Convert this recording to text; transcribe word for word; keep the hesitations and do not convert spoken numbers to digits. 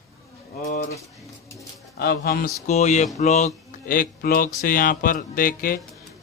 और अब हम इसको ये प्लग एक प्लग से यहाँ पर दे के।